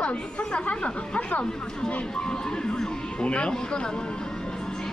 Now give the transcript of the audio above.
샀어, 샀어, 샀어. 보네요? 이건 안.